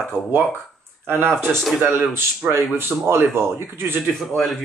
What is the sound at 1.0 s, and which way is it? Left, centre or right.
A man's voice, right.